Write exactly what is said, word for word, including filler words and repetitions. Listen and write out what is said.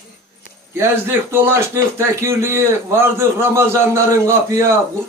Gezdik dolaştık Tekirliği, vardık Ramazanların kapıya.